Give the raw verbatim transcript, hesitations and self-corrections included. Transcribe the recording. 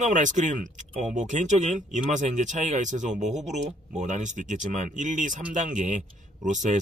콩나물 아이스크림 어 뭐 개인적인 입맛에 이제 차이가 있어서 뭐 호불호 뭐 나뉠 수도 있겠지만 일, 이, 삼 단계로서의.